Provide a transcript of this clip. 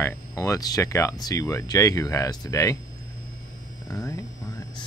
All right, well, let's check out and see what Jehu has today. All right, let's